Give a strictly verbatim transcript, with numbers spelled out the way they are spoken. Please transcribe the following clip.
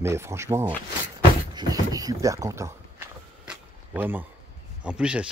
Mais franchement, je suis super content. Vraiment. En plus, elles